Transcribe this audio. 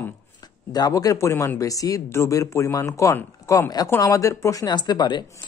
দ্রাবকের পরিমাণ বেশি, দ্রবের পরিমাণ কম। এখন আমাদের প্রশ্নে আসতে পারে।